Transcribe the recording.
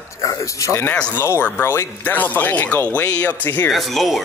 And that's lower, bro. That motherfucker could go way up to here. That's lower.